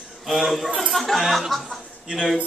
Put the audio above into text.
And, you know,